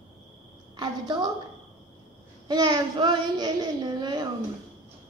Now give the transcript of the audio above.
I have a dog, and I am throwing him in my arm.